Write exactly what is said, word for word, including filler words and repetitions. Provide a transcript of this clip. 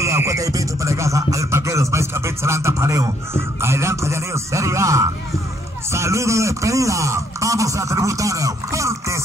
Alpaqueros, Serie A. Saludo de despedida. Vamos a tributar fuertes.